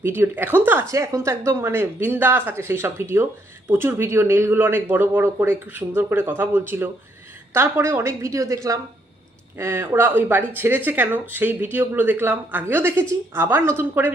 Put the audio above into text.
Video এখন তো আছে, এখন তো একদম মানে বিন্দাস আছে সেই সব ভিডিও, প্রচুর ভিডিও, নেলগুলো অনেক বড় বড় করে খুব সুন্দর করে কথা বলছিল। তারপরে অনেক ভিডিও দেখলাম, ওরা ওই বাড়ি ছেড়েছে কেন সেই ভিডিওগুলো দেখলাম, আগেও দেখেছি, আবার নতুন করে।